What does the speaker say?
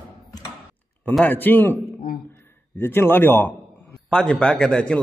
等那进，已经辣了，8斤半给的进。